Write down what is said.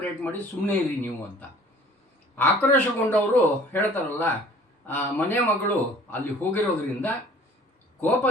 ಮಾಡಿ ಸುಮ್ಮನೆ ಇರಿ ನೀವು ಅಂತ. ಆಕ್ರೋಶಗೊಂಡವರು ಹೇಳ್ತಾರಲ್ಲ, ಮನೆ ಮಗಳು ಅಲ್ಲಿ ಹೋಗಿರೋದ್ರಿಂದ ಕೋಪ.